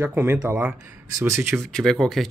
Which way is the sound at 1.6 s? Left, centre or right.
Centre.